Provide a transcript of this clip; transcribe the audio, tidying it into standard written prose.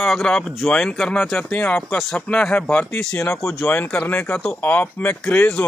अगर आप ज्वाइन करना चाहते हैं, आपका सपना है भारतीय सेना को ज्वाइन करने का, तो आप में क्रेज।